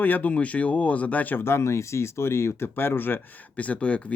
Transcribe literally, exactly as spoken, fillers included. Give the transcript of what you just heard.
Я думаю, що його задача в даній всій історії тепер уже, після того, як